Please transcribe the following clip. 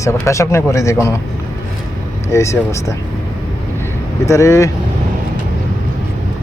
আবার পেশাব নেই করে দিয়ে কোনো এই অবস্থা ভিতরে।